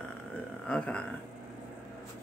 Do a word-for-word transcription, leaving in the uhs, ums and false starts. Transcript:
Okay.